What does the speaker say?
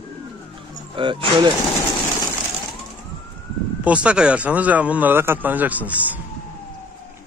Şöyle posta kayarsanız yani bunlara da katlanacaksınız.